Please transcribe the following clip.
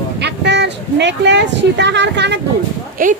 একটা নেকলেস, সীতাহার, কানের দুল। এই।